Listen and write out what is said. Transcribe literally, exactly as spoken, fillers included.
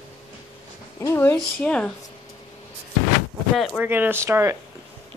Anyways, yeah. I bet we're gonna start.